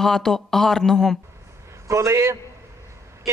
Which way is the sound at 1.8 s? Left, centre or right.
Right.